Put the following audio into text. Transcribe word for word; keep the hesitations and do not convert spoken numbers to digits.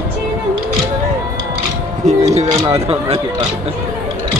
ఈయన చూసారు నవ్వుతా ఉన్నాడు.